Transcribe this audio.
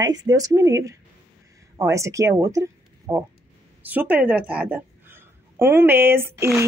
Deus que me livre. Ó, essa aqui é outra, ó, super hidratada. Um mês e